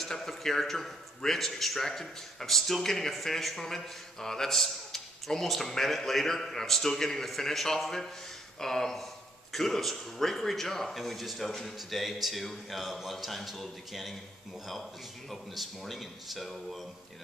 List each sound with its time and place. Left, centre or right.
0.0 s a man's voice: centre